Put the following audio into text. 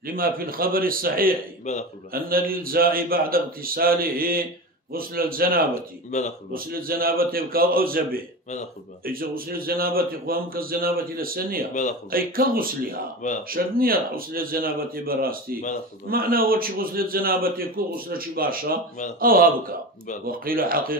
لما في الخبر الصحيح أن للجاء بعد اغتساله غسل الجنابة. غسل الجنابة بكاو أو زبي. إذا غسل الجنابة خوام كالجنابة لسنية. أي كغسلها. شرنية غسل الجنابة براستي. معنى وش غسل الجنابة كو غسل باشا أو هبكا. وقيل حقيقة.